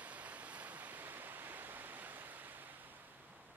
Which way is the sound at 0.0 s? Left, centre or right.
Right.